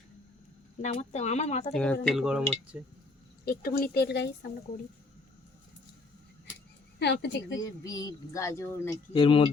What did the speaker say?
না, আমার মাথা থেকে এখানে তেল গরম হচ্ছে। একটুখানি তেল গাইস, আমরা করি। বিট গাজর নাকি। এর মধ্যে।